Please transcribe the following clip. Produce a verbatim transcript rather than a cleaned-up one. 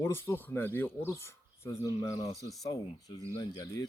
Orucluq nədir? Oruc sözünün mənası savm sözündən gəlir.